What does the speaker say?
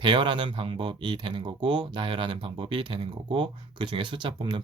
배열하는 방법이 되는 거고 나열하는 방법이 되는 거고 그 중에 숫자 뽑는.